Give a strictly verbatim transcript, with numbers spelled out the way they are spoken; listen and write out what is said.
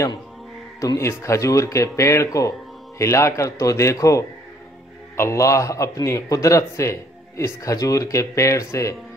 तुम इस खजूर के पेड़ को हिलाकर तो देखो, अल्लाह अपनी कुदरत से इस खजूर के पेड़ से।